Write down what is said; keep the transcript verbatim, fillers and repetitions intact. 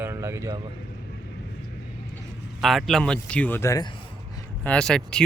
લાગે જો આમાં. આ આટલામાં જ થયું વધારે, આ સાઈડ થયું.